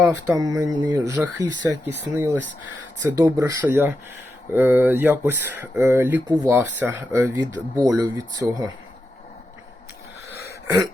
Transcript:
Там мені жахи всякі снились. Це добре, що я якось лікувався від болю від цього.